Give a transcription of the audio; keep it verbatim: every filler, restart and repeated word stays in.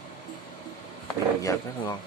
Vợt rất ngon.